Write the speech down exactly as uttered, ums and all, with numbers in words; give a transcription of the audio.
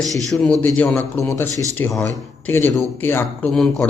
শিশুর মধ্যে যে অনাক্রমতা সৃষ্টি হয়, ঠিক আছে, রোগকে আক্রমণ করা।